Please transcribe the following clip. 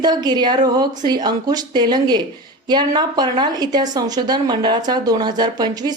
गिर्यारोहक श्री अंकुश तेलंगे यांना पर्णाल इतिहास संशोधन मंडळाचा 2025.